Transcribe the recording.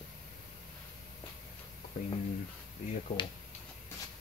Clean vehicle.